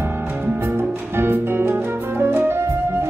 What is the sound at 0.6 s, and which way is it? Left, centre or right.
Music, right.